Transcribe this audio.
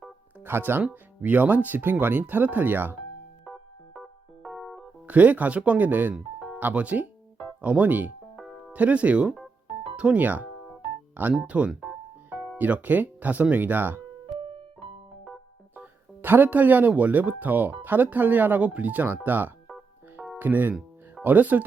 가장 위험한 집행관인 타르탈리아. 그의 가족관계는 아버지, 어머니, 테르세우, 토니아, 안톤 이렇게 5명이다. 타르탈리아는 원래부터 타르탈리아라고 불리지 않았다. 그는 어렸을